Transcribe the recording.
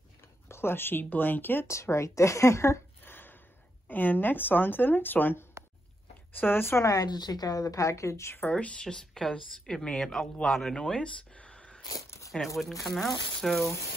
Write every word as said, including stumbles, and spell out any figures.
Plushy blanket right there. And next on to the next one. So this one I had to take out of the package first just because it made a lot of noise and it wouldn't come out. So